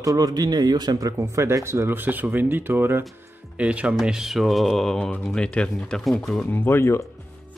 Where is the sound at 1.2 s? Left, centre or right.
Right.